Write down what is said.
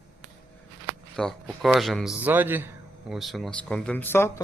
Так, покажемо ззаді. Ось у нас конденсатор.